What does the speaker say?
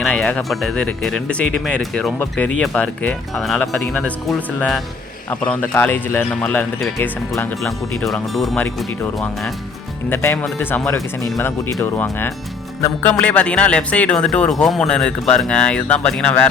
ஏகப்பட்டது இருக்குது, ரெண்டு சைடுமே இருக்குது. ரொம்ப பெரிய பார்க்கு. அதனால் பார்த்தீங்கன்னா இந்த ஸ்கூல்ஸில் அப்புறம் இந்த காலேஜில் இந்த மாதிரிலாம் இருந்துட்டு வெக்கேஷனுக்குலாம் அங்கிட்டலாம் கூட்டிகிட்டு வருவாங்க, டூர் மாதிரி கூட்டிகிட்டு வருவாங்க. இந்த டைம் வந்துட்டு சம்மர் வெக்கேஷன் இனிமேல் தான் கூட்டிகிட்டு வருவாங்க. இந்த முக்கம்புலேயே பார்த்தீங்கன்னா லெஃப்ட் சைடு வந்துட்டு ஒரு ஹோம் ஒன்று இருக்குது பாருங்கள். இதுதான் பார்த்தீங்கன்னா வேறு.